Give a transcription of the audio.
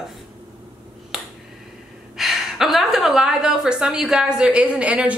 I'm not gonna lie though, for some of you guys, there is an energy